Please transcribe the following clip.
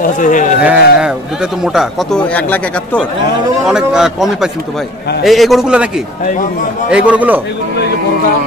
হ্যাঁ হ্যাঁ, দুটো তো মোটা। কত? 1,71,000। অনেক কমই পাইছেন তো ভাই। এই গরুগুলো নাকি? এই গরুগুলো?